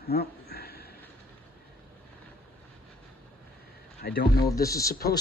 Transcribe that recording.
Well, I don't know if this is supposed